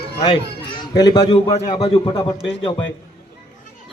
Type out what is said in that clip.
ભાઈ, પેલી બાજુ ઊભા છે, આ બાજુ ફટાફટ બેસી જાઓ ભાઈ.